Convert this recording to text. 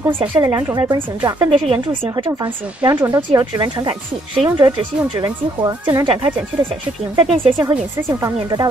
共显示了两种外观形状，分别是圆柱形和正方形，两种都具有指纹传感器，使用者只需用指纹激活就能展开卷曲的显示屏，在便携性和隐私性方面得到。